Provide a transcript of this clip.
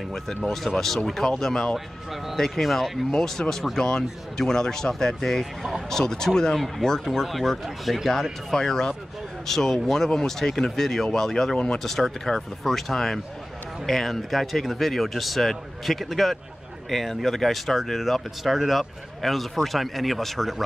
With it, most of us. So we called them out. They came out. Most of us were gone doing other stuff that day. So the two of them worked and worked and worked. They got it to fire up. So one of them was taking a video while the other one went to start the car for the first time. And the guy taking the video just said, "Kick it in the gut." And the other guy started it up. It started up. And it was the first time any of us heard it run.